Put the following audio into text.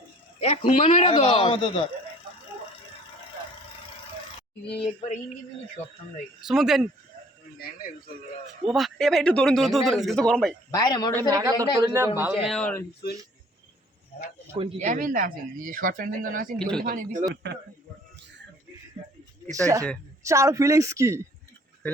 এক হুমান হইরা ধর। একবার ইঞ্জিন সব ঠান্ডা হয়ে গেছে। সুমুক দেন। ও বা, এ ভাই, একটু ধরুন ধরুন ধরুন ধরুন, কিছু গরম ভাই। বাইরে মোটর সাইকেল কোন কি? ইয়ামিন দা আছেন, এই যে শর্ট প্যান্ট পিন্দন আছেন, পানি দিছে। চার ফিলিংস কি?